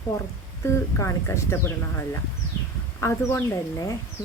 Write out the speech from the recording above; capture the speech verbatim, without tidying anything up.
പുറത്ത് കാണിക്കാൻ ഇഷ്ടപ്പെടുന്ന ആളല്ല. അതുകൊണ്ട് തന്നെ.